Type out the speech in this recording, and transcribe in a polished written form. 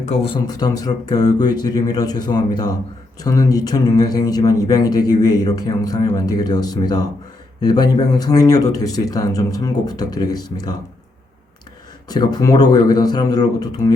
우선 부담스럽게 얼굴 들이밀어 죄송합니다. 저는 2006년생이지만 입양이 되기 위해 이렇게 영상을 만들게 되었습니다. 일반 입양은 성인이어도 될 수 있다는 점 참고 부탁드리겠습니다. 제가 부모라고 여기던 사람들로부터 독립.